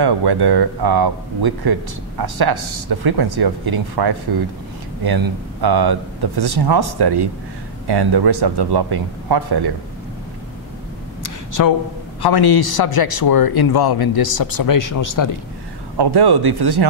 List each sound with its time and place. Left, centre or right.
0.0 s speech: right
11.2 s a sound: left
12.2 s speech: left
16.0 s speech: right